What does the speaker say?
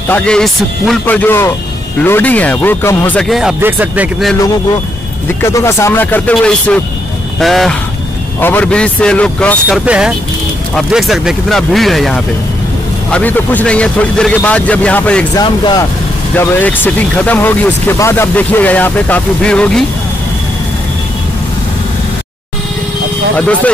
ताकि इस पुल पर जो लोडिंग है वो कम हो सके। आप देख सकते हैं कितने लोगों को दिक्कतों का सामना करते हुए इस ओवर ब्रिज से लोग क्रॉस करते हैं। आप देख सकते हैं कितना भीड़ है यहाँ पे। अभी तो कुछ नहीं है, थोड़ी देर के बाद जब यहाँ पर एग्ज़ाम का जब एक सिटिंग ख़त्म होगी उसके बाद आप देखिएगा यहाँ पे काफ़ी भीड़ होगी। और दोस्तों।